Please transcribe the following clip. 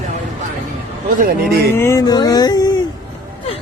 รู้สึกอันนี้ดี ดูเลย